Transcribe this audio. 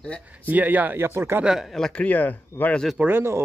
É, e a porcada, ela cria várias vezes por ano?